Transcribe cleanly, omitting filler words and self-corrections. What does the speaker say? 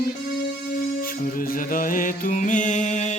সূর্যোদয়ে তুমি।